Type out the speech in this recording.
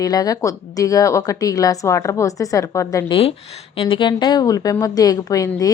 ఇలాగా కొద్దిగా ఒక tea glass water పోస్తే సరిపోద్దండి. ఎందుకంటే ఉల్లిపాయ ముద్ద ఏగిపోయింది.